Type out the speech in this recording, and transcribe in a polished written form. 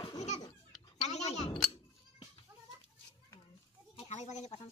তুই যা তো। খাবাই পরে প্রথম।